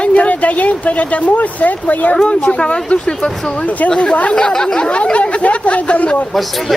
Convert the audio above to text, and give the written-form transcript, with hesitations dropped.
Передаємо, передамо все твоє Ромчика, воздушный поцелуй. Цілування, обнімання, все передамо.